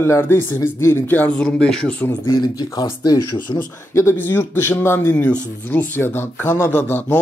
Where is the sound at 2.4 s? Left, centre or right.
Left.